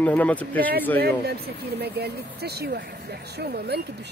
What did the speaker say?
هنا ما تبقيش في لا لا لا، مساكين ما قال لي حتى شي واحد، لا حشومه ما نكذبش.